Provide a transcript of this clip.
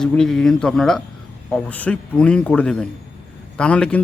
গাছগুলিকে কিন্তু আপনারা অবশ্যই প্রুনিং করে দেবেন, তা নাহলে কিন্তু।